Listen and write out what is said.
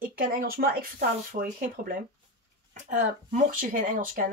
Ik ken Engels, maar ik vertaal het voor je, geen probleem. Mocht je geen Engels kennen.